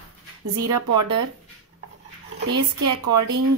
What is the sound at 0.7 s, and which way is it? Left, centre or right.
Speech, right.